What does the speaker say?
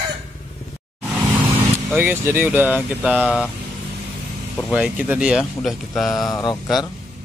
Oke guys, jadi udah kita perbaiki tadi ya, udah kita rocker.